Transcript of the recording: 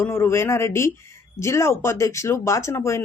నూరు వేనారెడ్డి, జిల్లా ఉపాధ్యక్షులు బాచనబోయిన.